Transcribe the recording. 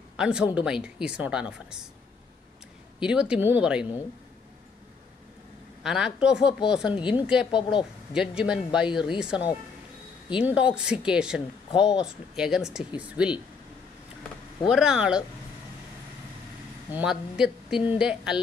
Unsound mind is not an offence. 23 പറയുന്നു, an act of a person incapable of judgement by reason of intoxication caused against his will. ഒരാൾ മദ്യത്തിന്റെ.